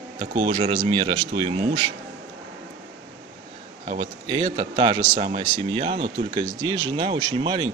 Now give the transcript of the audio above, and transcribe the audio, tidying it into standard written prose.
Такого же размера, что и муж. А вот это та же самая семья, но только здесь жена очень маленькая.